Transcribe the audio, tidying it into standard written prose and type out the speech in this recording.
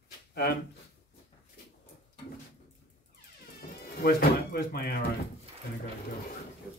Where's my arrow going to go, Bill?